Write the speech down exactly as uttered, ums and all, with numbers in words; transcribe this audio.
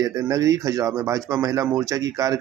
पर्यटन नगरी खजुराहो में भाजपा महिला मोर्चा की कार्य।